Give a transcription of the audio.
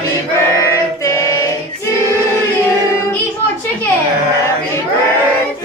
Happy birthday to you. Eat more chicken. Happy birthday.